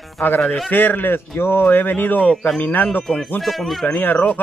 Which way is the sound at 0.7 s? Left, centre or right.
Left.